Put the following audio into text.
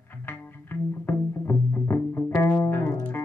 (no speech)